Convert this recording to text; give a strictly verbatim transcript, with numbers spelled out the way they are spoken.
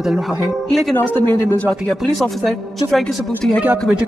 बदल रहा है। लेकिन रास्ते में उन्हें मिल जाती है पुलिस ऑफिसर, जो फ्रैंकी से पूछती है कि आपके बेटे।